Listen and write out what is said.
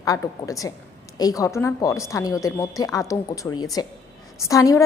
আটক করেছে। এই ঘটনার পর স্থানীয়দের মধ্যে আতঙ্ক ছড়িয়েছে। স্থানীয়রা।